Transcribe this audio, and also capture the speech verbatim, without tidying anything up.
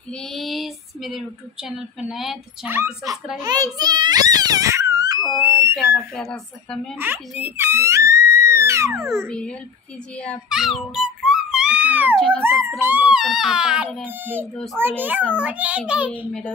Please मेरे YouTube channel पर नए हैं तो चैनल को सब्सक्राइब, लाइक, और प्यारा प्यारा सा कमेंट कीजिए। प्लीज़ दोस्तों मेरा भी हेल्प कीजिए। आप लोग कितने लोग channel subscribe like कर हटा दे रहे हैं, प्लीज़ दोस्तों ऐसा मत कीजिए। मेरा।